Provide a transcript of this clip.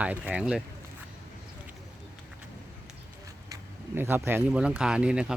ายแผงเลย นี่ครับ แผงอยู่บนหลังคานี้นะครับ